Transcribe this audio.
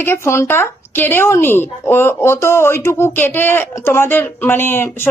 থেকে ফোনটা কেড়েও নি। ও তো ওইটুকু কেটে তোমাদের মানে।